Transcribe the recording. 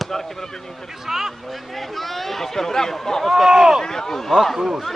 Oskar, Oskar. O kur...